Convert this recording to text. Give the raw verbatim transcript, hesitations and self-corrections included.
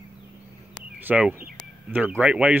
So they're great ways.